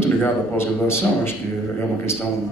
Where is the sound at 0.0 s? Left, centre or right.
Left.